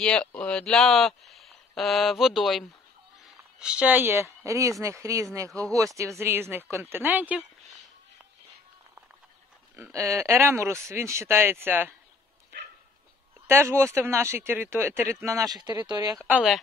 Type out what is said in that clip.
Є для водойм. Ще є різних гостів з різних континентів. Еремурус, він вважається теж гостем на наших територіях, але